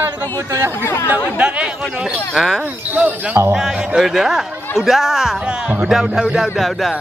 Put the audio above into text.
Bilang udah kayak ngono. Hah? Udah.